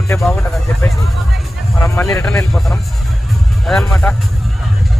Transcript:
ఉంటే బాగుంటుంది అని చెప్పేసి మనం మళ్ళీ రిటర్న్ వెళ్ళిపోతున్నాం. అదనమాట.